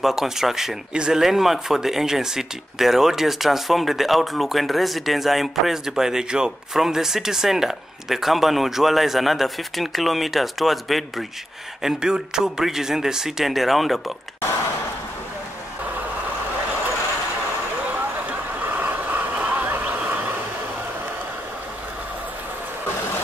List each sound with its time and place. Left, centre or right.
0.0 s speech: centre
17.9 s vehicle: right
19.9 s a sound: right